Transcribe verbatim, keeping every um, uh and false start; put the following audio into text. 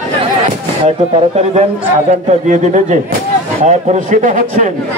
একটু তাড়াতাড়ি দেন, আজানটা দিয়ে দিলে যে হ্যাঁ পুরস্কৃত হচ্ছেন।